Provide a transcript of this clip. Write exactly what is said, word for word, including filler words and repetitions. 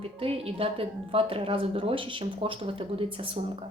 Піти і дати два-три рази дорожче, чим коштувати буде ця сумка.